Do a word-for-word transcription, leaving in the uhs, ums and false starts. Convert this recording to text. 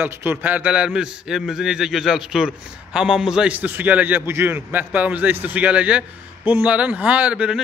Tutur, pərdələrimiz evimizi necə gözəl tutur. Hamamımıza isti su gələcək bu gün, mətbəximizə isti su gələcək. Bunların hər birini.